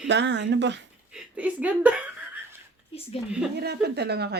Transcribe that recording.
Ba, ano ba? Tiis ganda. Is ganda. Nahirapan talaga kayo.